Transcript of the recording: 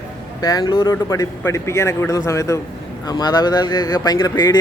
ബാംഗ്ലൂരോട്ട് പഠിപ്പിക്കാനൊക്കെ വിടുന്ന സമയത്ത് മാതാപിതാക്കൾക്കൊക്കെ ഭയങ്കര പേടി.